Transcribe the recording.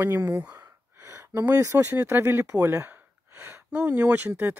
По нему. Но мы с осени травили поле. Ну, не очень-то это.